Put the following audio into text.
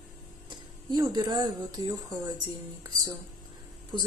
И убираю вот ее в холодильник. Все.